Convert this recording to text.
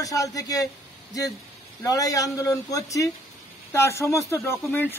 সাল থেকে যে লড়াই আন্দোলন করছি তার সমস্ত ডকুমেন্ট।